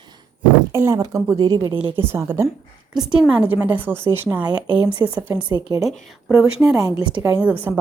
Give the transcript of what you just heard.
എല്ലാവർക്കും പുതിയൊരു വീഡിയോയിലേക്ക് സ്വാഗതം. Christian management അസോസിയേഷനായ AMCSFNCKയുടെ provisional rank list കഴിഞ്ഞ ദിവസം.